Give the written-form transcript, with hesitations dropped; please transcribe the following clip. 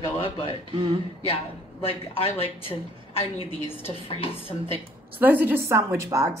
Villa, but yeah, like I need these to freeze something. So those are just sandwich bags.